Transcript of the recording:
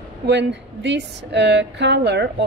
When this color